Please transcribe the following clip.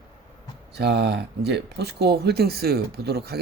자, 이제 포스코 홀딩스 보도록 하겠습니다.